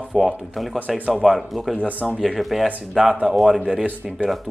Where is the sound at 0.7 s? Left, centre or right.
Right.